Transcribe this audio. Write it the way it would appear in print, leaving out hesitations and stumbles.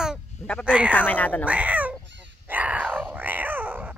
Não dá pra perguntar mais nada, não.